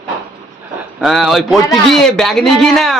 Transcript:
হ্যাঁ, ওই পড়তে গিয়ে ব্যাগ নিয়ে গিয়ে না।